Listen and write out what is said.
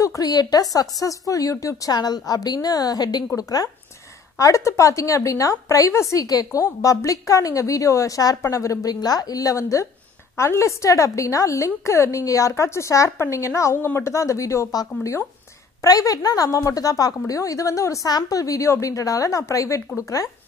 To create a successful YouTube channel அப்படின்னு heading கொடுக்குறேன். அடுத்து பார்த்தீங்க அப்படின்னா ப்ரைவசி கேட்கும். பப்ளிக்காக நீங்கள் வீடியோவை ஷேர் பண்ண விரும்புகிறீங்களா, இல்லை வந்து அன்லிஸ்டட் அப்படின்னா லிங்க் நீங்கள் யாருக்காச்சும் ஷேர் பண்ணீங்கன்னா அவங்க மட்டும் தான் அந்த வீடியோவை பார்க்க முடியும். ப்ரைவேட்னா நம்ம மட்டும் தான் பார்க்க முடியும். இது வந்து ஒரு சாம்பிள் வீடியோ அப்படின்றனால நான் ப்ரைவேட் கொடுக்குறேன்.